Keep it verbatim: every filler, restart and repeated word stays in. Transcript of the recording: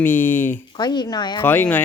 มี ขออีกหน่อย ขออีกหน่อย